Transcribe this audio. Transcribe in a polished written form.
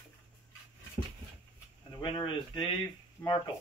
And the winner is Dave Markle.